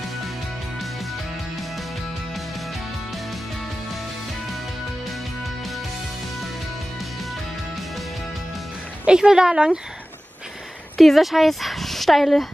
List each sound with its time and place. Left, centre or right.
9.0 s a woman's voice: centre
11.0 s speech: centre